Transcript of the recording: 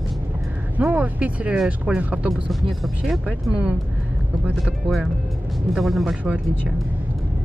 Но в Питере школьных автобусов нет вообще, поэтому как бы это такое довольно большое отличие.